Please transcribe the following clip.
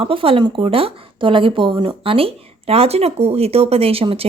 పాపఫలము కూడా తొలగిపోవును అని రాజునకు హితోపదేశము.